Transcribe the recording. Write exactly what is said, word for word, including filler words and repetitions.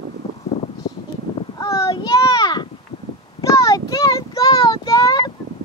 Oh yeah! Go, Deb, go, Deb!